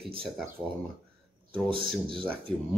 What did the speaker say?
Que, de certa forma, trouxe um desafio.